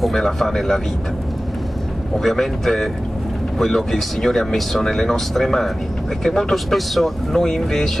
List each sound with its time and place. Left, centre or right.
0.0 s speech: centre
2.1 s speech: centre